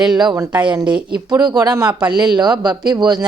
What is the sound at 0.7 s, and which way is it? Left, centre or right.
Speech, centre.